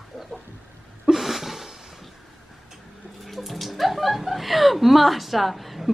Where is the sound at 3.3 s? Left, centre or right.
Centre.